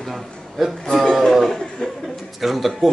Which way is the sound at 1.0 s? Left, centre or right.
Centre.